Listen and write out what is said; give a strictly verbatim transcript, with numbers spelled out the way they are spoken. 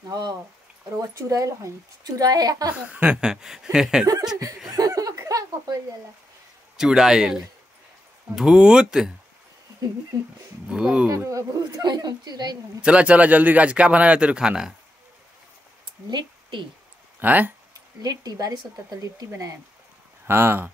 हाँ, रोआ चुड़ैल हई, चुराया का कहल जाला? चुड़ैल, भूत, भूत। रोआ भूत हई, हम चुड़ैल हई। चला चला जल्दी, आज का बनाया तेरे खाना? लिट्टी। हैं? लिट्टी, बारिश होता तो लिट्टी बनाए। हाँ।